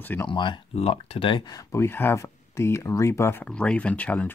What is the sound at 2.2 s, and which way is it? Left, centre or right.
Speech, left.